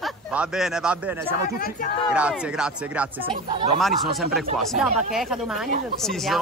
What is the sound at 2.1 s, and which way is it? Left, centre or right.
Speech, centre.